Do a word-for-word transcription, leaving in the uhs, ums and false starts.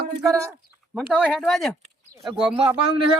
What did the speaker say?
કરે. મને તો હવે હેડવા દે. એ ગોમમાં આવવાનું નહીં.